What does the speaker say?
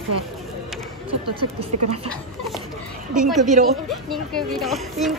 ちょっとチェックしてください。 Link below。 Link below。 Link。